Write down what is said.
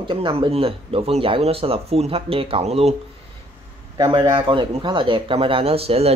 4.5 inch này, độ phân giải của nó sẽ là Full HD cộng luôn. Camera con này cũng khá là đẹp, camera nó sẽ lên.